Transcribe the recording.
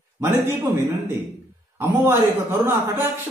మణిద్వీపం వినండి. అమ్మవారి యొక్క కరుణా కటాక్ష.